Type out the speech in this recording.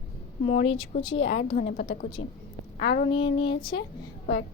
মরিচ কুচি আর ধনেপাতা কুচি। আরও নিয়ে নিয়েছে কয়েকটা।